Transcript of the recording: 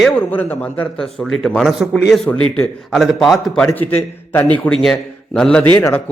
ஒரு முறை இந்த மந்திரத்தை சொல்லிட்டு மனசுக்குள்ளேயே சொல்லிட்டு அல்லது பார்த்து படிச்சுட்டு தண்ணி குடிங்க, நல்லதே நடக்கும்.